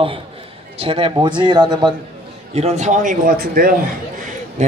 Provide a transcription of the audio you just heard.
쟤네 뭐지라는 이런 상황인 것 같은데요. 네.